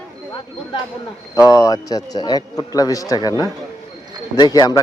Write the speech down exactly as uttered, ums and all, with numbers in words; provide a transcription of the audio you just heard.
ও আচ্ছা আচ্ছা, এক পোটলা বিশ টাকা না? দেখি আমরা।